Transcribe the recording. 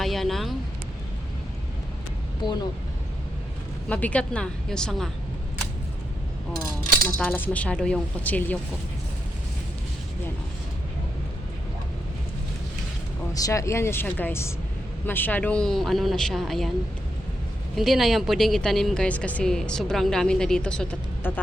Kaya ng puno. Mabigat na yung sanga. Oh, matalas masyado yung kutsilyo ko. Yan oh. Oh, siya, yan siya guys. Masyadong ano na siya, ayan. Hindi na yan pwedeng itanim guys kasi sobrang dami na dito. So.